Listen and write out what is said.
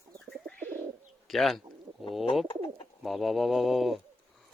Gel. Hop. Baba baba baba.